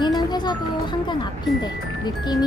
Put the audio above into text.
다니는 회사도 한강 앞인데 느낌이.